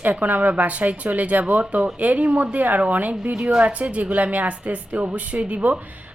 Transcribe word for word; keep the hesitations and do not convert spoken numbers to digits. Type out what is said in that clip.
এখন আমরা বাসায় চলে যাব। তো এরই মধ্যে আরও অনেক ভিডিও আছে যেগুলো আমি আস্তে আস্তে অবশ্যই দিব।